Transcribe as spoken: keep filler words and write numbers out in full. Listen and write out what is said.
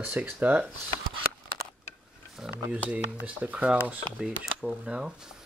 Six darts. I'm using Mister Krauss beige foam now.